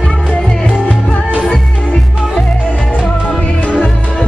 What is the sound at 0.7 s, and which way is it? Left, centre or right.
Music, left.